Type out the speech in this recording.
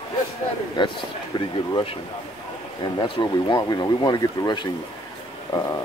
That's pretty good rushing, and that's what we want. We want to get the rushing.